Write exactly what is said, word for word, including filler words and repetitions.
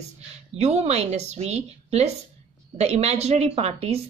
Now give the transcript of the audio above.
U minus V plus the imaginary part is.